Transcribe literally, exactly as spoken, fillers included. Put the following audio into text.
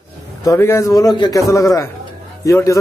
तो अभी गाइस बोलो क्या कैसा लग रहा है ये टी शर्ट?